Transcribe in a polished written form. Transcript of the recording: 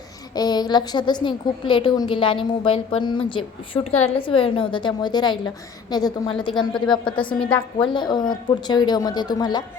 लक्षातच नाही, खूप लेट होऊन गेलं आणि मोबाईल पण म्हणजे शूट करायलाच वेळ नव्हता, त्यामुळे ते राहिलं. नाही तर तुम्हाला ते गणपती बाप्पा तसं मी दाखवल पुढच्या व्हिडिओमध्ये तुम्हाला.